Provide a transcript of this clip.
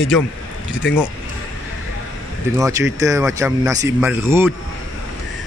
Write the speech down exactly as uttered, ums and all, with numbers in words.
Jom kita tengok. Dengar cerita macam nasi marghut.